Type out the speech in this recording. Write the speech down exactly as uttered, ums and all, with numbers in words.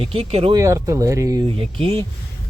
Який керує артилерією, який